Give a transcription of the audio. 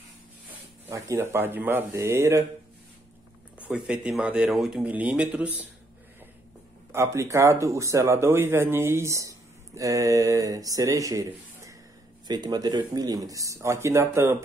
Aqui na parte de madeira, foi feito em madeira 8 milímetros. Aplicado o selador e verniz cerejeira, feito em madeira 8 milímetros. Aqui na tampa.